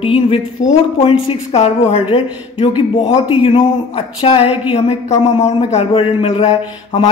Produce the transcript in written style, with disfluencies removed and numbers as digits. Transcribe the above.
With 4.6 carbohydrate, जो कि बहुत ही अच्छा है कि हमें कम अमाउंट में कार्बोहाइड्रेट मिल रहा है। हमारे।